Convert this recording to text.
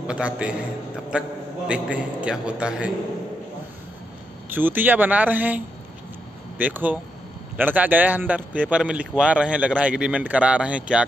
बताते हैं। तब तक देखते हैं क्या होता है। चूतिया बना रहे हैं, देखो लड़का गया है अंदर, पेपर में लिखवा रहे हैं, लग रहा है एग्रीमेंट करा रहे हैं, क्या।